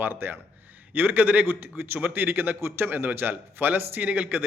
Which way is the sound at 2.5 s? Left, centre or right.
Right.